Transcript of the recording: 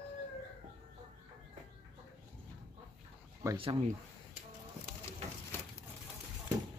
700.000.